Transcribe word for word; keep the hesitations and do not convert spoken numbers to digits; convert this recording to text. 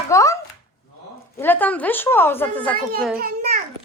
Wagon? Ile tam wyszło za te zakupy?